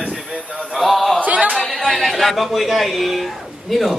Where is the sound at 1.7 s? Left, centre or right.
Centre.